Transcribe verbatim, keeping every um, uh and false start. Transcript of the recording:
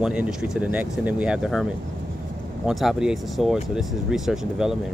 One industry to the next. And then we have the Hermit on top of the Ace of Swords. So this is research and development.